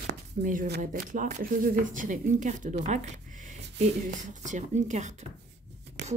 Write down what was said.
Mais je le répète là, je vais tirer une carte d'oracle et je vais sortir une carte.